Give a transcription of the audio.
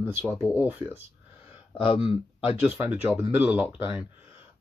That's why I bought Orpheus. I just found a job in the middle of lockdown.